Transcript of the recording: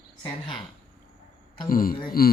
150,000ทั้งหมดเลย